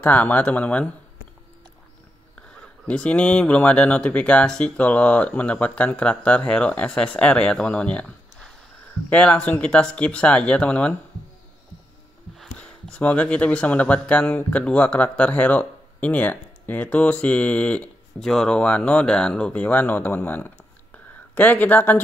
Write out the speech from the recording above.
Pertama teman-teman. Di sini belum ada notifikasi kalau mendapatkan karakter hero SSR ya teman-teman ya. Oke, langsung kita skip saja teman-teman. Semoga kita bisa mendapatkan kedua karakter hero ini ya, yaitu si Zoro Wano dan Luffy Wano teman-teman. Oke, kita akan